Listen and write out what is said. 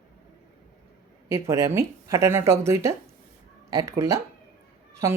এরপরে আমি ফাটানো টক দইটা অ্যাড করলাম। সঙ্গে।